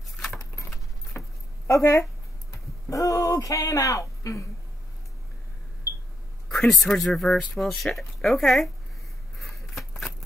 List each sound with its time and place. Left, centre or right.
0.1 s keys jangling: centre
1.1 s keys jangling: left
1.7 s speech: left
6.5 s speech: centre
9.4 s a sound: centre